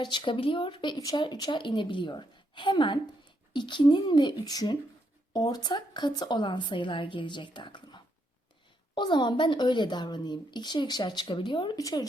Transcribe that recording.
Çıkabiliyor ve üçer üçer inebiliyor. Hemen 2'nin ve 3'ün ortak katı olan sayılar gelecekti aklıma. O zaman ben öyle davranayım. İkişer ikişer çıkabiliyor, üçer.